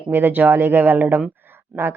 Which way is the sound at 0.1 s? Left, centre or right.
Right.